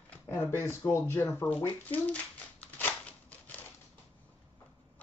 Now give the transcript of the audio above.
And a base gold Jennifer Wakefield.